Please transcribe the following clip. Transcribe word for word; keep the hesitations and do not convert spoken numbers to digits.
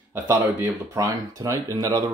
I thought I would be able to prime tonight in that other